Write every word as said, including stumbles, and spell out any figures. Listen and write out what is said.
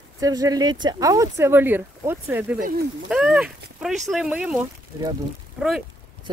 Це вже лється. А оце, Валір, оце, диви. Ех, пройшли мимо. Рядом. Про...